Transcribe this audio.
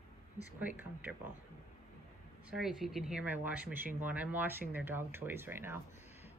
He's quite comfortable. Sorry if you can hear my washing machine going. I'm washing their dog toys right now.